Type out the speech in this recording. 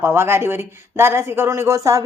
पवा गादीवरी दादासी करुणी गोसावी.